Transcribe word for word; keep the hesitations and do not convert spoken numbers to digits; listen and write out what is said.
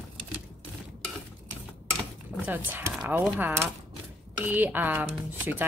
咁就炒下啲啊薯仔。